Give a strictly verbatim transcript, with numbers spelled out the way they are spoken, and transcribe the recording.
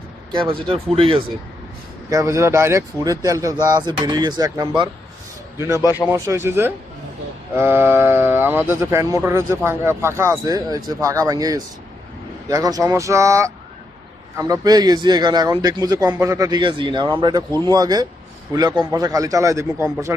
Capacitor ফুটে গেছে, capacitor direct ফুডের তেল টেল যা আছে বেরিয়ে গেছে, এক নাম্বার। দুই নাম্বার সমস্যা হয়েছে যে আমাদের যে ফ্যান মোটরের যে ফাঁকা আছে, এই যে ফাঁকা ভেঙে গেছে। এখন সমস্যা আমরা পেয়ে গেছি এখানে। এখন দেখবো যে কম্প্রেসারটা ঠিক আছে কিনা। এখন আমরা এটা খুলবো আগে, খুলে কম্প্রেসার খালি চালাই দেখবো কম্প্রেসার।